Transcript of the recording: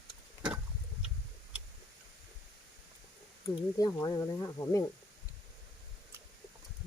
นี่ที่หออย่างไรฮะ หอเม่ง